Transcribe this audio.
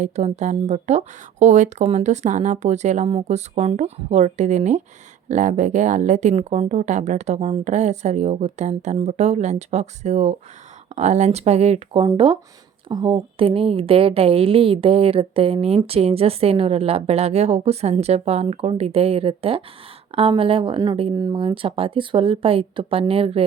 ಆಯಿತು ಅಂತ ಅಂದ್ಬಿಟ್ಟು ಹೂವು ಎತ್ಕೊಂಬಂದು ಸ್ನಾನ ಪೂಜೆ ಎಲ್ಲ ಮುಗಿಸ್ಕೊಂಡು ಹೊರಟಿದ್ದೀನಿ ಲ್ಯಾಬಿಗೆ. ಅಲ್ಲೇ ತಿನ್ಕೊಂಡು ಟ್ಯಾಬ್ಲೆಟ್ ತೊಗೊಂಡ್ರೆ ಸರಿ ಹೋಗುತ್ತೆ ಅಂತ ಅಂದ್ಬಿಟ್ಟು lunch box lunch ಬ್ಯಾಗೆ ಇಟ್ಕೊಂಡು ಹೋಗ್ತೀನಿ. ಇದೇ ಡೈಲಿ ಇದೇ ಇರುತ್ತೆ, ಇನ್ನೇನು ಚೇಂಜಸ್ ಏನೂ ಇರಲ್ಲ. ಬೆಳಗ್ಗೆ ಹೋಗು ಸಂಜೆ ಬಾ ಅಂದ್ಕೊಂಡು ಇದೇ ಇರುತ್ತೆ. ಆಮೇಲೆ ನೋಡಿ, ನನ್ನ ಮಗನ ಚಪಾತಿ ಸ್ವಲ್ಪ ಇತ್ತು, ಪನ್ನೀರ್ ಗ್ರೇವಿ.